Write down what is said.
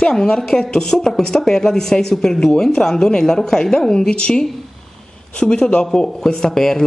Creiamo un archetto sopra questa perla di 6 super duo entrando nella rocaille da 11 subito dopo questa perla.